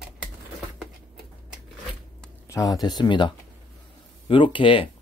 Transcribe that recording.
자, 됐습니다. 요렇게.